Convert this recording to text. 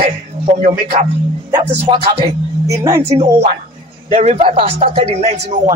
From your makeup. That is what happened in 1901. The revival started in 1901.